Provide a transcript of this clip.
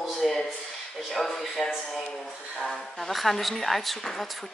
Zit, dat je over je grenzen heen bent gegaan. Nou, we gaan dus nu uitzoeken wat voor